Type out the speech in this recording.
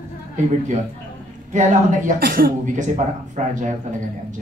Favorite ko yun. Kaya lang ako naiyak sa movie kasi parang ang fragile talaga ni Angelica.